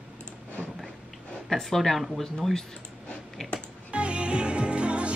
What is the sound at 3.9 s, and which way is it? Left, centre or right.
Music, right.